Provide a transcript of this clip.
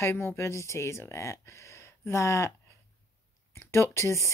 Comorbidities of it, that doctors